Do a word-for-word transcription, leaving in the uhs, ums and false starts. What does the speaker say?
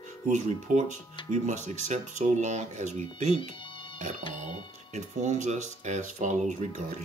whose reports we must accept so long as we think at all, informs us as follows regarding.